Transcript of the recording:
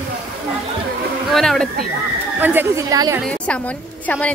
ഓൻ അവിടെ എത്തി. ഓൻ ചെറിയ ജില്ലാളിയാണ്. ഷമോൻ. ഷമോൻ.